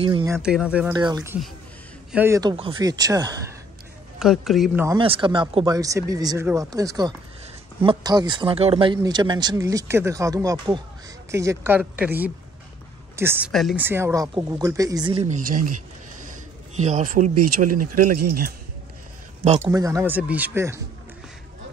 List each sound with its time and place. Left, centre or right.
0.0 s speech: centre
4.2 s speech: centre; by 15.6 s right
16.2 s a sound: right
17.3 s speech: right
19.6 s speech: centre